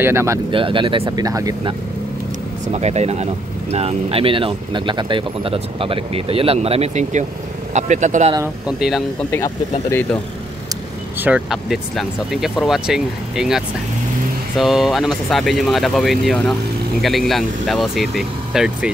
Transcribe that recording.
Ayun naman, galing tayo sa pinakagitna. Sumakay tayo ng ano, I mean ano, naglakad tayo papunta doon, pabalik dito. Yun lang, maraming thank you. Update lang to na, ano, konting update lang to dito. Short updates lang. So thank you for watching. Ingat. So ano masasabi niyo mga Davaoenyo, no? Ang galing lang, Davao City, third phase.